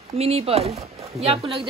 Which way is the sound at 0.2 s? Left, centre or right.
Right.